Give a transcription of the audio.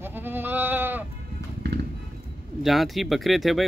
जहाँ थी बकरे थे भाई।